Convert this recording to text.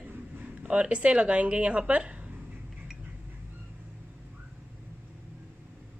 और इसे लगाएंगे यहाँ पर।